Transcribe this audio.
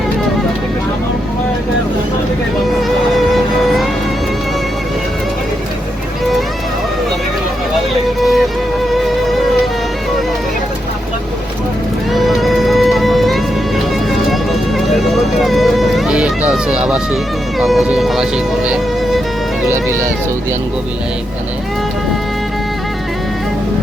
এই একটা আছে আবাসিক, বাংলাদেশের আবাসিক বলে এগুলা বিলা সৌদিয়ান গো বিলা এখানে।